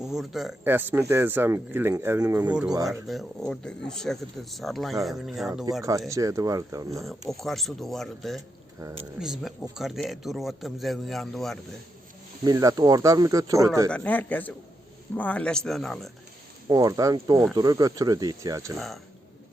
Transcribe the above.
Orada Esmi teyzem gilin evinin önünde var. orada vardı. Orada üç sekizde Sarlan evinin yanında vardı. Birkaç yerde vardı onlar. Okarsu da vardı. Bizim o karda durup attığımız evin yanında vardı. Millet oradan mı götürürdü? Oralardan herkes mahallesinden alırdı. Oradan doldurur götürürdü ihtiyacını. Ha.